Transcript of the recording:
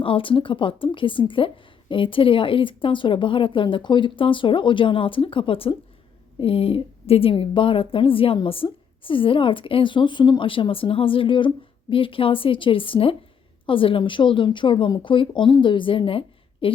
Altını kapattım. Kesinlikle tereyağı eridikten sonra baharatlarını da koyduktan sonra ocağın altını kapatın. Dediğim gibi baharatlarınız yanmasın. Sizlere artık en son sunum aşamasını hazırlıyorum. Bir kase içerisine hazırlamış olduğum çorbamı koyup onun da üzerine